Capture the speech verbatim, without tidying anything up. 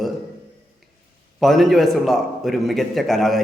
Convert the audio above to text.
പതിനഞ്ച് വയസ്സുള്ള ഒരു മികച്ച കലാകാരി.